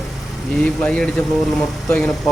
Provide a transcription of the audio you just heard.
ഈ പ്ലൈ അടിച്ച ഫ്ലോറിൽ മൊത്തം ഇങ്ങനെ.